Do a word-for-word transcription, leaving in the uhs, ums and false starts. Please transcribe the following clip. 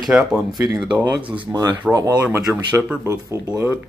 Cap on feeding the dogs. This is my Rottweiler and my German Shepherd, both full blood.